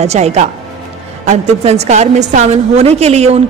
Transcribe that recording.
जाएगा। अंतिम संस्कार में शामिल होने के लिए।